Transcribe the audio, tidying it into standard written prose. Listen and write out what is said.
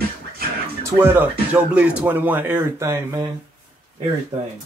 Twitter, Joe Bleez 21, everything, man. Everything.